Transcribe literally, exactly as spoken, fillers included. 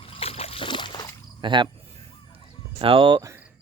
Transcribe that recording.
นะครับ เอา